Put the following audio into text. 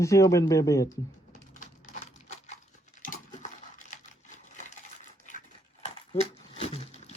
ชื่อว่าเป็นเบเบด